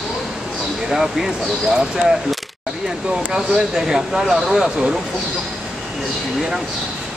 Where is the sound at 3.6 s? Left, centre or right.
Centre.